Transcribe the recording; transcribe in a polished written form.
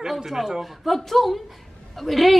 We hebben het er net over. Want toen reed